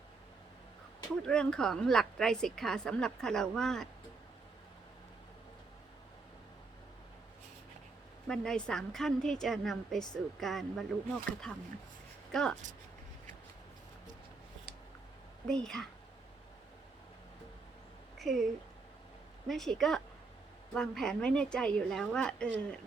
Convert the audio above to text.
พูดเรื่องของหลักไตรสิกขาสำหรับฆราวาส บันไดสามขั้นที่จะนำไปสู่การบรรลุโมกขธรรม ก็ ดีค่ะ คือ แม่ชีก็ วางแผนไว้ในใจอยู่แล้วว่า